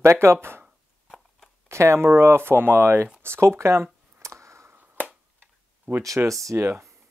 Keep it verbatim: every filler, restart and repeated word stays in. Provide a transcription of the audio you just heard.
Backup camera for my scope cam, which is, yeah,